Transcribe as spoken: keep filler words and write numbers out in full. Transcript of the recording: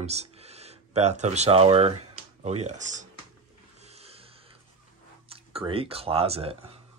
Bathtub shower. Oh yes. Great closet.